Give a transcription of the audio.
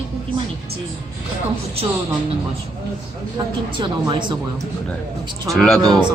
고기만 있지. 가끔 부추 넣는 거죠. 갓김치가 너무 맛있어 보여. 그래. 역시 전라도.